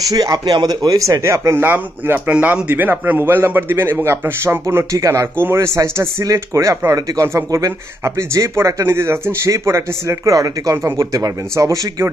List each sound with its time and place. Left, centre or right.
0.1 s a man's voice: right
4.9 s speech: right
5.4 s a man's voice: right
5.8 s speech: right